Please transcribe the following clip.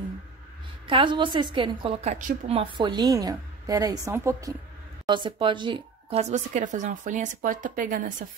Caso vocês queiram colocar tipo uma folhinha, peraí, só um pouquinho. Você pode, caso você queira fazer uma folhinha, você pode tá pegando essa